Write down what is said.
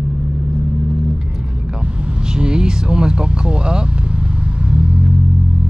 Jeez, almost got caught up.